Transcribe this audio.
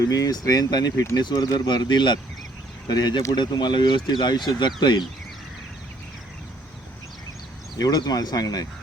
तुम्ही स्ट्रेंथ आणि फिटनेसवर जर भर दिलात तर ह्याच्या पुढे तुम्हाला व्यवस्थित आयुष्य जगता येईल, एवढंच माझं सांगणं आहे.